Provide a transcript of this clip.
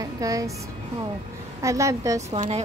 Guys, oh, I love this one. I